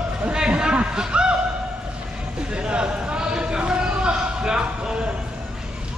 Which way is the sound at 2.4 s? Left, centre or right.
Right.